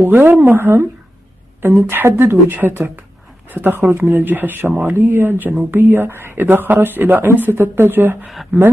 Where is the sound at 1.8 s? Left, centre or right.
Right.